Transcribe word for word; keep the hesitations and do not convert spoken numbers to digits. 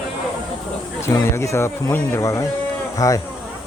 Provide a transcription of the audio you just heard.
지금 여기서 부모님들과 다.